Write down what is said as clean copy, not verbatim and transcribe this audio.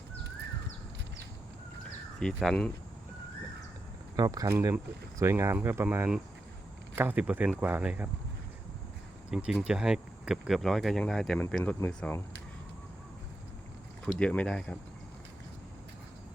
สีสัน รอบคันเดิมสวยงามก็ประมาณ 90%กว่าเลยครับ จริงๆจะให้เกือบเกือบ100ก็ยังได้แต่มันเป็นรถมือสอง พูดเยอะไม่ได้ครับ